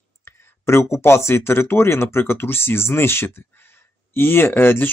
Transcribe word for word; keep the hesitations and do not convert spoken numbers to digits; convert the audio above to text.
При окупації території, наприклад, Русі, знищити. І для